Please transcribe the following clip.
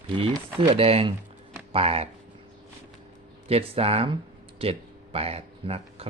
ผีเสื้อแดง 8 73 78 นะค